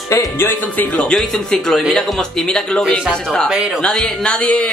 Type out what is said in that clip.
Yo hice un ciclo. Yo hice un ciclo y mira cómo, y mira lo bien que se está. Pero nadie.